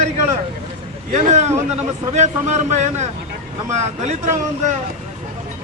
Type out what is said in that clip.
ಏನು ಒಂದು ನಮ್ಮ ಸಭೆ ಸಮಾರಂಭ ಏನು ನಮ್ಮ ದಲಿತರ ಒಂದು.